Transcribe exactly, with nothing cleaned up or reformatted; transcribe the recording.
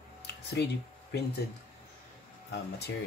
three D printed uh, material.